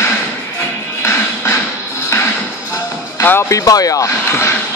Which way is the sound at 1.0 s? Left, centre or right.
Left.